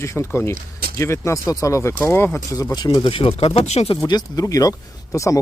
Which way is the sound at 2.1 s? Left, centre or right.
Left.